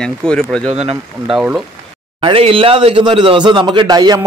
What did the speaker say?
ഞങ്ങൾക്കും ഒരു പ്രചോദനം ഉണ്ടാവുള്ളൂ. മഴയില്ലാതെ നിൽക്കുന്ന ഒരു ദിവസം നമുക്ക് ഡൈ.